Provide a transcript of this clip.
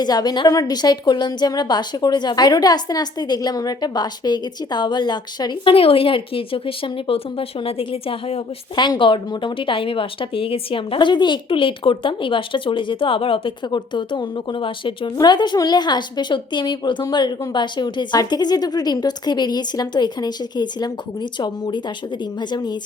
যাবে না। আমরা ডিসাইড করলাম যে আমরা বাসে করে যাবো। হাই রোডে আসতে না আসতেই দেখলাম আমরা একটা বাস পেয়ে গেছি, তাও আবার লাক্সারি। মানে ওই আর কি, চোখের সামনে প্রথমবার সোনা দেখলে যা হয় অবস্থা। Thank god মোটামুটি টাইমে বাসটা পেয়ে গেছি আমরা। আমরা যদি একটু লেট করতাম এই বাসটা চলে যেত, আবার অপেক্ষা করতে হতো অন্য কোনো বাসের জন্য। তোমরা হয়তো শুনলে হাসবে, সত্যি আমি প্রথমবার এরকম বাসে উঠেছি। আর থেকে যেহেতু একটু ডিম টোস্ট খেয়ে বেরিয়েছিলাম, তো এখানে এসে খেয়েছিলাম ঘুগনি, চপ, মুড়ি, তার সাথে ডিম ভাজাও নিয়েছি।